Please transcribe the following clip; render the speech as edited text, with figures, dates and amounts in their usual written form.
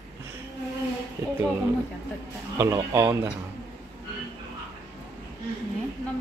Tus ho los ob ntag.